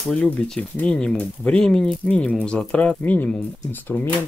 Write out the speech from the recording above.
Вы любите минимум времени, минимум затрат, минимум инструментов.